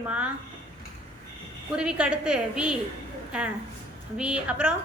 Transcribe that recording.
குருவிக்கு அடுத்து we. We அப்புறம்.